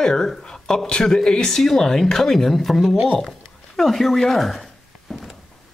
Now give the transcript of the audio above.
Up to the AC line coming in from the wall. Well, here we are.